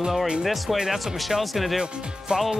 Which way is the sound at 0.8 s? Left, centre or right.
Centre.